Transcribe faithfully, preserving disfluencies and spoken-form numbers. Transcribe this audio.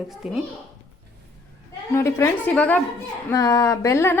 ಉಪಯೋಗಿಸ್ತೀನಿ. ನೋಡಿ ಫ್ರೆಂಡ್ಸ್, ಇವಾಗ ಬೆಲ್ಲನ.